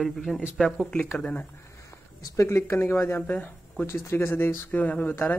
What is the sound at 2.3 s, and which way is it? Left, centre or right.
Speech, left.